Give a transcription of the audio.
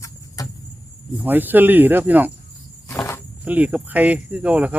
หอยเชอรี่เด้อพี่น้อง เชอรี่กับไข่คือเก่าแหละครับ